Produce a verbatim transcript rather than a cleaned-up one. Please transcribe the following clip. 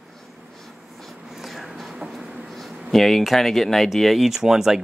You know, you can kinda get an idea. Each one's like